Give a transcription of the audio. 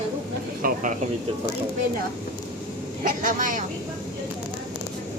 เข้ามาเขามีเจ็ด กินเป็นเหรอ เผ็ดหรือไม่อ่ะ